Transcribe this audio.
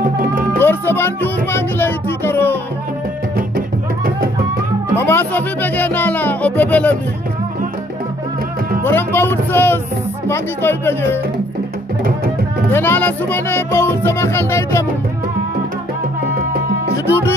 Góor Saban Diouf maa ngi lay tiitaroo. Mama Sofi bëggee naa la o bébé la mi. Borom Bawut soos maa ngi koy bëggee. Nee naa la su ma nee Bawut sama xel day dem ci Duudu.